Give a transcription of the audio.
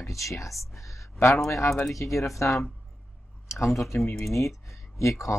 که چی هست. برنامه اولی که گرفتم، همونطور که می‌بینید یک.